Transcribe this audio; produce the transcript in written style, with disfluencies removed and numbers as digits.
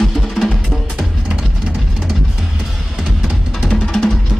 (no speech)